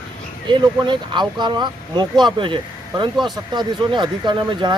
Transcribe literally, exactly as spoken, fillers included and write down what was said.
એ લોકોને એક આવકારવા મોકો આપ્યો છે, પરંતુ આ સત્તાધીશોને અધિકારીને અમે જણાવ્યું.